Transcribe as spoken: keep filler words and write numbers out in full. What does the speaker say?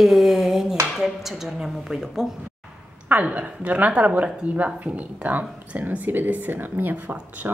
E niente, ci aggiorniamo poi dopo. Allora, giornata lavorativa finita, se non si vedesse la mia faccia.